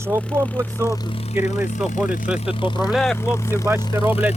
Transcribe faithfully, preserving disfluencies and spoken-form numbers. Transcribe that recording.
Комплексу. Тут керівництво ходить, щось тут поправляє, хлопці, бачите, роблять.